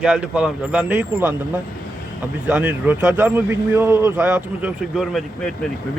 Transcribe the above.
Geldi falan filan. Ben neyi kullandım ben? Ha biz hani rötardar mı bilmiyoruz, hayatımızda yoksa görmedik mi etmedik mi?